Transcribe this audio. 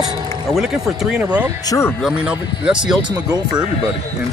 Are we looking for 3 in a row? Sure. I mean, that's the ultimate goal for everybody. And